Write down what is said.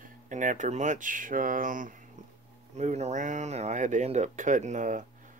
And after much moving around, and I had to end up cutting a